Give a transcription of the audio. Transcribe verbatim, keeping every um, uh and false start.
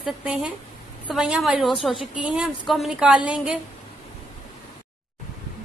सकते हैं सवैयां हमारी रोस्ट हो चुकी हैं, इसको हम निकाल लेंगे।